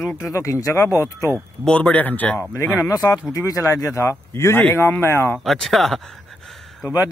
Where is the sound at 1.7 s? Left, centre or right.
Centre.